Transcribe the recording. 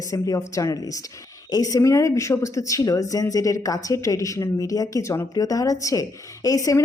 Assembly of journalist. এই সেমিনারের বিষয়বস্তু ছিল জেনজেডের কাছে ট্রেডিশনাল মিডিয়া কি জনপ্রিয়তা হারাচ্ছে? এই সেমিনার।